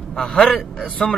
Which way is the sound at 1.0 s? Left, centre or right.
Centre.